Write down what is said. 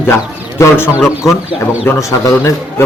যা জল সংরক্ষণ এবং জনসাধারণের।